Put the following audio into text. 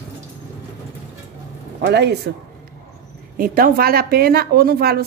Olha isso. Então, vale a pena ou não vale?